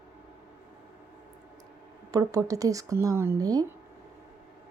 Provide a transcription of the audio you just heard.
ఇప్పుడు పొట్టు తీసుకుందామండి.